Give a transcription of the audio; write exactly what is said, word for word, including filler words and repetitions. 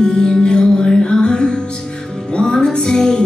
In your arms, I wanna take.